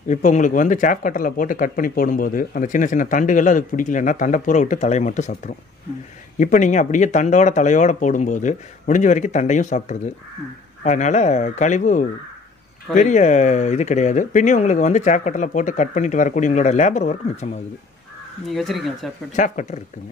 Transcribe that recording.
இப்போ உங்களுக்கு வந்து சாப் கட்டரில் போட்டு கட் பண்ணி போடும்போது அந்த சின்ன சின்ன தண்டுகள் அதுக்கு பிடிக்கலன்னா தண்டை பூரா விட்டு தலையை மட்டும் சாப்பிட்ரும். இப்போ நீங்கள் அப்படியே தண்டோட தலையோட போடும்போது முடிஞ்ச வரைக்கும் தண்டையும் சாப்பிட்ருது. அதனால் கழிவு பெரிய இது கிடையாது. பின்னே உங்களுக்கு வந்து சாப் கட்டரில் போட்டு கட் பண்ணிட்டு வரக்கூடிய உங்களோட லேபர் ஒர்க் மிச்சமாகுது. நீங்கள் வச்சுருக்கீங்களா சாப் கட்டர்? சாப் கட்டர் இருக்குங்க.